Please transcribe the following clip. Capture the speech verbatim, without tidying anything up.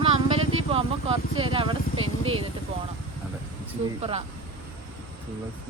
നമ്മൾ അമ്പലത്തിൽ പോകുമ്പോൾ കുറച്ച് നേരം അവിടെ സ്പെൻഡ് ചെയ്തിട്ട് പോണം. അതെ, ഇച്ചിരി സൂപ്പറാ. തുളസി.